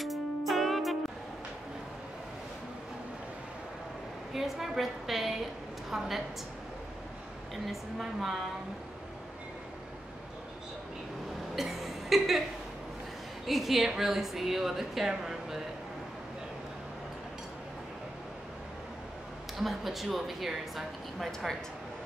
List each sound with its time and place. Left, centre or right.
0.0 s music: centre
4.3 s a woman's voice: centre
7.6 s a woman's voice: centre
11.5 s music: centre
13.5 s a woman's voice: centre
19.6 s a woman's voice: centre